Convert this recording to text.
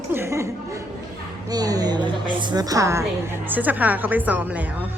นี่ฉันจะพาเขาไปซ้อมแล้ว